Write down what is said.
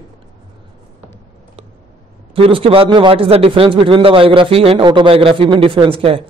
फिर उसके बाद में what is the difference between the biography and autobiography में डिफरेंस क्या है।